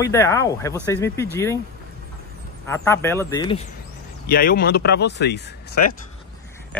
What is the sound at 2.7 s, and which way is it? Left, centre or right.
Speech, centre.